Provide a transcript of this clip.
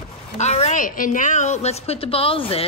All right, and now let's put the balls in.